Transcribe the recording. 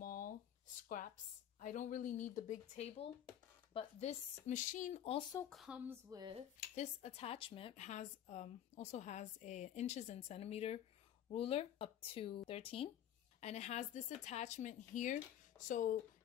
Small scraps. I don't really need the big table, but this machine also comes with this attachment, also has a inches and centimeter ruler up to 13, and it has this attachment here. So